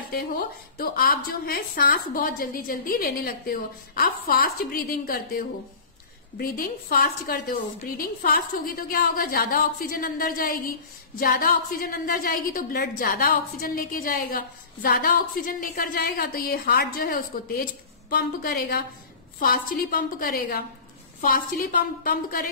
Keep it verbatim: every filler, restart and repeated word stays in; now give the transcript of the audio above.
करते हो तो आप जो है सांस बहुत जल्दी जल्दी लेने लगते हो, आप फास्ट ब्रीदिंग करते हो, ब्रीदिंग फास्ट करते हो। ब्रीदिंग फास्ट होगी तो क्या होगा, ज्यादा ऑक्सीजन अंदर जाएगी, ज्यादा ऑक्सीजन अंदर जाएगी तो ब्लड ज्यादा ऑक्सीजन लेके जाएगा, ज्यादा ऑक्सीजन लेकर जाएगा तो ये हार्ट जो है उसको तेज पंप करेगा, फास्टली पंप करेगा, fastly pump pump करेगा।